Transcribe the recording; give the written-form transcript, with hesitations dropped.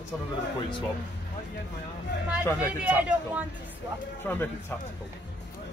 Let's have a bit of a queen swap. Try and make it Maybe I don't tactical. want to swap. Try and make it tactical.